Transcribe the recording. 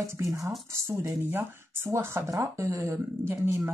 كاتبينها في السودانية سواء خضراء يعني.